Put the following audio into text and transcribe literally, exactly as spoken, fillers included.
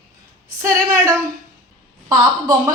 సరే మేడం. పాప బొమ్మలు.